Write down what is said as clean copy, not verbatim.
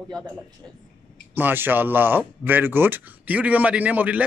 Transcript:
The other lecturers. MashaAllah. Very good. Do you remember the name of the lecturer?